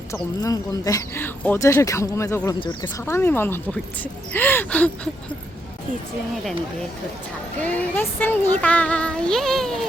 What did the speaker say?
진짜 없는 건데 어제를 경험해서 그런지 왜 이렇게 사람이 많아 보이지? 디즈니랜드에 도착을 했습니다. 예!